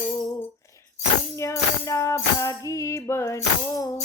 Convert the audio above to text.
પુણ્યના ભાગી બનો.